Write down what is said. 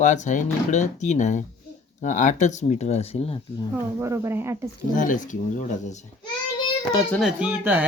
5 आहे आणि इकडं 3 आहे. हा, 8च मीटर असेल ना किलोमीटर. हो, बरोबर आहे, 8च किलोमीटर. झालंच की मग, जोडाचंच आहे. तच ना ती इथं आहे.